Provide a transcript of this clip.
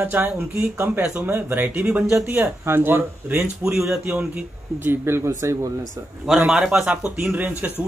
चाहे उनकी कम पैसों में वैरायटी भी बन जाती है। हाँ जी। और रेंज पूरी हो जाती है उनकी। जी बिल्कुल सही बोल रहे हैं सर। और हमारे पास आपको 3 रेंज के सूट।